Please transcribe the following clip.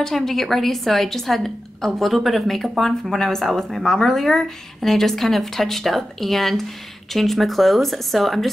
Time to get ready, so I just had a little bit of makeup on from when I was out with my mom earlier, and I just kind of touched up and changed my clothes. So I'm just